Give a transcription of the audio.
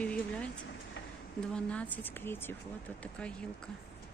Уявляєте? 12 квітів. От така гілка.